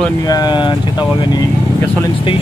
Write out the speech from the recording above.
Nga si tawagan ni gasoline station.